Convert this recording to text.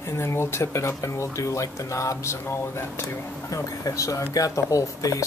And then we'll tip it up and we'll do like the knobs and all of that too. Okay, so I've got the whole face.